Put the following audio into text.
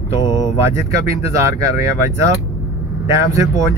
तो वाजिद का भी इंतज़ार कर रहे हैं। वाजिद साहब टाइम से पहुंच।